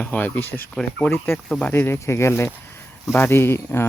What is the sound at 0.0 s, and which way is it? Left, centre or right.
Speech, left.